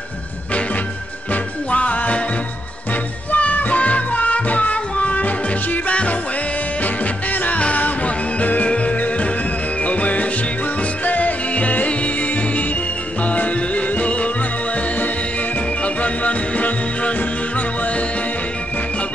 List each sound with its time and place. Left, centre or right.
1.3 s music: left
3.3 s music: left
15.8 s music: left